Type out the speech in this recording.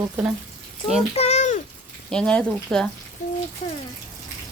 തൂക്കണ? എങ്ങനെ തൂക്കുക?